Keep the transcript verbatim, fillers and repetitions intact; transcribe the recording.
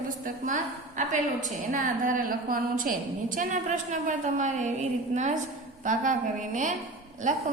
પુસ્તકમાં આપેલું છે, એના આધારે લખવાનું છે. નીચેના પ્રશ્ન પણ તમારે એવી રીતના જ પાકા કરીને લખવા.